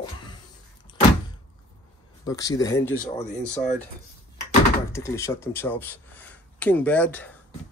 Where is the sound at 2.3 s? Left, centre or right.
Centre.